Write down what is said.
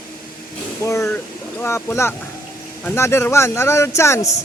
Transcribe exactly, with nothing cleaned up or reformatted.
For uh, pula. Another one, another chance.